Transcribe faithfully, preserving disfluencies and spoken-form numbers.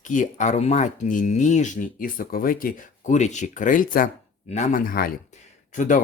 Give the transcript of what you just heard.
Такі ароматні, ніжні і соковиті курячі крильця на мангалі. Чудова.